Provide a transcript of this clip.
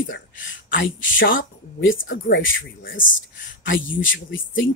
Either. I shop with a grocery list. I usually think